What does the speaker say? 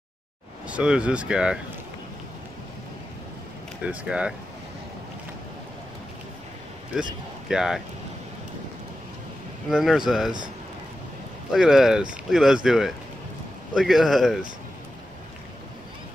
So there's this guy. This guy. This guy. And then there's us. Look at us. Look at us do it. Look at us.